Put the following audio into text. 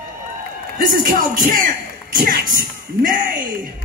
This is called Can't Catch Me.